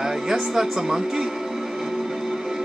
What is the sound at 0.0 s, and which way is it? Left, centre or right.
Speech, centre.